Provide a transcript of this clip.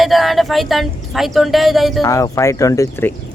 అంటే 5:25 అవుతుంది. 5:23.